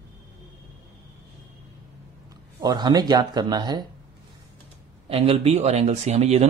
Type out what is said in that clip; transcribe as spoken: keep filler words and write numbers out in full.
और हमें ज्ञात करना है एंगल बी और एंगल सी, हमें ये दोनों।